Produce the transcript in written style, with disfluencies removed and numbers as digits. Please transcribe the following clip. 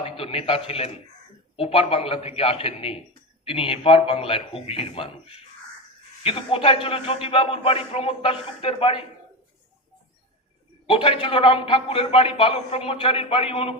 নেতা ছিলেন, ওপার বাংলা থেকে আসেননি, তিনি এপার বাংলার হুগলির মানুষ। কিন্তু কোথায় ছিল জ্যোতিবাবুর বাড়ি, প্রমোদ দাশগুপ্তের বাড়ি? কোথায় ছিল রাম ঠাকুরের বাড়ি, বালক ব্রহ্মচারীর বাড়ি, অনুপ